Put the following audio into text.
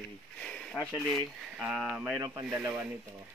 Actually, mayroon pang dalawa nito.